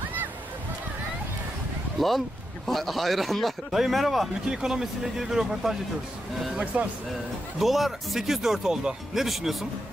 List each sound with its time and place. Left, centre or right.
2.0 s a man's voice: centre
6.6 s speech: right
7.5 s a man's voice: centre